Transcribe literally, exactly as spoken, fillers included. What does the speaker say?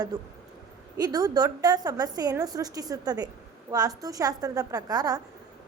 ಇದು ದೊಡ್ಡ ಸಮಸ್ಯೆಯನ್ನು ಸೃಷ್ಟಿಸುತ್ತದೆ. ವಾಸ್ತುಶಾಸ್ತ್ರದ ಪ್ರಕಾರ.